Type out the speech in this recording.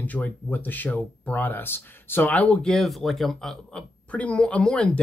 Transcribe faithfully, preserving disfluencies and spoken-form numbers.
Enjoyed what the show brought us. So I will give like a, a, a pretty more, a more in-depth